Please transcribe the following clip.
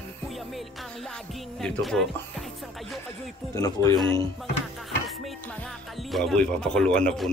Dito po. Ito na po yung baboy. Papakuluan na po.